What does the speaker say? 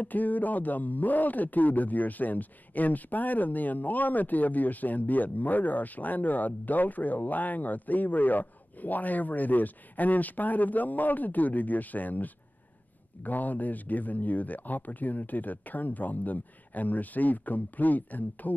Or the multitude of your sins, in spite of the enormity of your sin, be it murder or slander or adultery or lying or thievery or whatever it is, and in spite of the multitude of your sins, God has given you the opportunity to turn from them and receive complete and total.